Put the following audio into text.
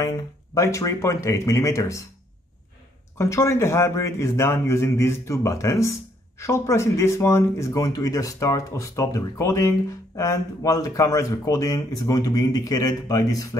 By 3.8 millimeters. Controlling the hybrid is done using these two buttons. Short pressing this one is going to either start or stop the recording, and while the camera is recording, it's going to be indicated by this